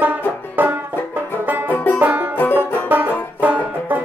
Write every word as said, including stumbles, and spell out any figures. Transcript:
(no speech)